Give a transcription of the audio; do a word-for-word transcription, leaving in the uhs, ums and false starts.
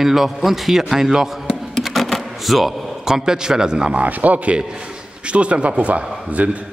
Ein Loch und hier ein Loch. So, komplett Schweller sind am Arsch. Okay, Stoßdämpferpuffer sind